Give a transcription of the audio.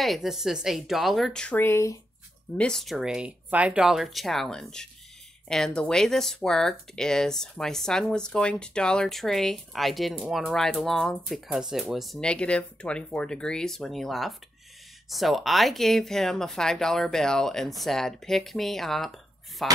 Okay, this is a Dollar Tree mystery $5 challenge. And the way this worked is my son was going to Dollar Tree. I didn't want to ride along because it was negative 24 degrees when he left. So I gave him a $5 bill and said, pick me up